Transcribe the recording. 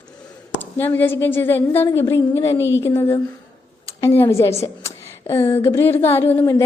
ഞാൻ വിചാരിക്കുകയും ചെയ്തത് എന്താണ് ഗബ്രി ഇങ്ങനെ തന്നെ ഇരിക്കുന്നത് എന്ന് ഞാൻ വിചാരിച്ചത്. ഗബ്രിയുടെ ആരും ഒന്നും മിണ്ടാ.